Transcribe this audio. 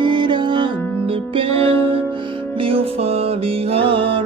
Rande pe liu fali.